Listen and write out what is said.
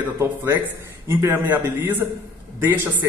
Da Topflex, impermeabiliza, deixa secar.